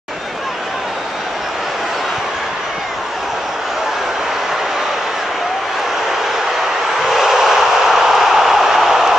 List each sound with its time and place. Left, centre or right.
7.1 s vehicle: centre